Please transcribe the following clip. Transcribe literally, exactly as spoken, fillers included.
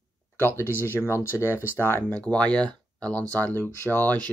Got the decision wrong today for starting Maguire alongside Luke Shaw. He should